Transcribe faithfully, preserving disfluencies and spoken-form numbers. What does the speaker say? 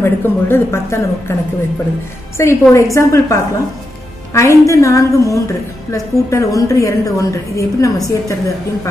எடுக்கும்பொழுது அது பத்தா நமக்கு கணக்கு ஏற்படுது. சரி, இப்போ ஒரு எக்ஸாம்பிள் பார்க்கலாம். ஐந்து நான்கு மூன்று பிளஸ் கூட்டல் ஒன்று இரண்டு ஒன்று, இது எப்படி நம்ம சேர்த்துறது அப்படின்னு.